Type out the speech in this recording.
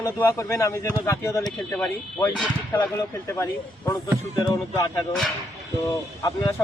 দোয়া করবেন আমি যেন জাতীয় দলে খেলতে পারি, বয়সভিত্তিক খেলাগুলো খেলতে পারি, অনূর্ধ্ব 17, অনূর্ধ্ব 18। তো আপনারা।